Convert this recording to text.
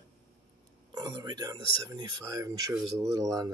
All the way down to 75. I'm sure there's a little on